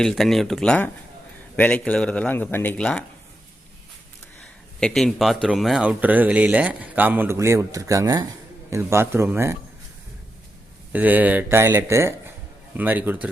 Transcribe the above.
தண்ணி விட்டுக்கலாம். வேலை கழுவுறதெல்லாம் அங்கே பண்ணிக்கலாம். லெட்டின் பாத்ரூமு அவுட்ரு வெளியில் காம்பவுண்டுக்குள்ளேயே கொடுத்துருக்காங்க. இது பாத்ரூமு, இது டாய்லெட்டு, இந்த மாதிரி கொடுத்துருக்காங்க.